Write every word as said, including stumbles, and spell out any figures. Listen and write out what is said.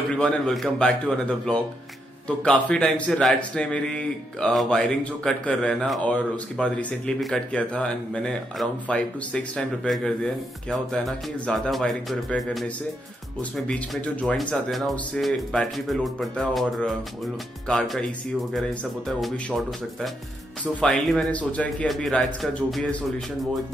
Everyone and welcome back to another vlog. तो काफ़ी time से रैट्स ने मेरी वायरिंग जो कट कर रहे हैं ना, और उसके बाद रिसेंटली भी कट किया था एंड मैंने around five to six time repair कर दिया है। क्या होता है ना कि ज़्यादा वायरिंग को रिपेयर करने से उसमें बीच में जो जॉइंट्स आते हैं ना, उससे बैटरी पे लोड पड़ता है और कार का ई सी यू वगैरह ये सब होता है, वो भी शॉर्ट हो सकता है। सो फाइनली मैंने सोचा है कि अभी रैट्स का जो भी है सोल्यूशन वो।